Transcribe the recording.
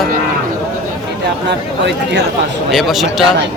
এটা আপনার 35,500। এ পাশেরটা?